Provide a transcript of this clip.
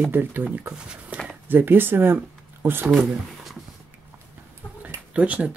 Дальтоников. Записываем условия. Точно.